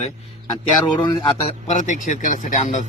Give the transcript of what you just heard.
आणि त्या रोडवरून आता परत एक शेतकऱ्यासाठी अंदाज.